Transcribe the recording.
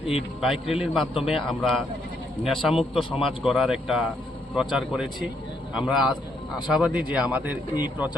এই বাইক র্যালির মাধ্যমে আমরা নেশামুক্ত সমাজ গড়ার একটা প্রচার করেছি। আমরা আশাবাদী যে আমাদের এই প্রচার।